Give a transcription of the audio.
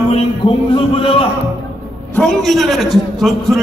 군인 공수부대와 경기전의 전투를.